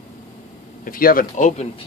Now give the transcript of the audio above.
If you have an open